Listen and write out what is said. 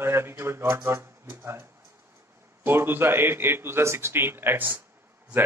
अभी केवल dot dot लिखा है। 4 2 8, 8 2 16 x z।